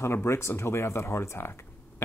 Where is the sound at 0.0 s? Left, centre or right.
Left.